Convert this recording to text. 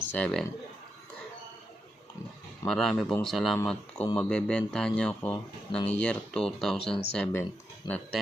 Marami pong salamat kung mabebentahan niyo ako ng year 2007 na.